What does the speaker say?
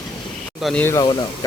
ตอนนี้เรา